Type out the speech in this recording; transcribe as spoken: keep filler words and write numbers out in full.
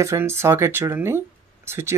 Friends, socket చూడండి, switch.